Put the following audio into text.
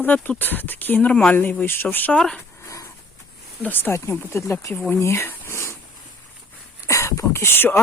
Але тут такий нормальний вийшов шар. Достатньо буде для півонії. Поки що.